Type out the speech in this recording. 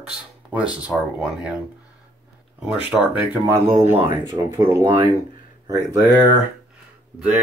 Boy, this is hard with one hand. I'm going to start making my little lines. I'm going to put a line right there, there.